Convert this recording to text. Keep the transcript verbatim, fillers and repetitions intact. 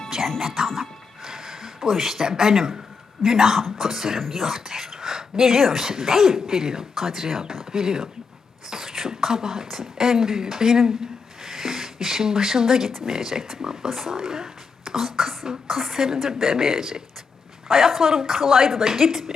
Cennet Hanım, bu işte benim günahım kusurum yoktur. Biliyorsun değil mi? Biliyorum Kadriye abla, biliyorum. Suçun, kabahatin en büyüğü benim. İşin başında gitmeyecektim Abbas Ağa'ya. Al kızı, kız senindir demeyecektim. Ayaklarım kılaydı da gitmeyecektim.